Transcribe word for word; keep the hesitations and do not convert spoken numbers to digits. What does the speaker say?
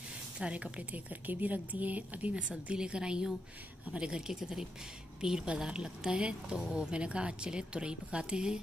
सारे कपड़े तय करके भी रख दिए हैं। अभी मैं सब्ज़ी लेकर आई हूँ, हमारे घर के करीब पीर बाज़ार लगता है, तो मैंने कहा आज चले तुरई पकाते हैं।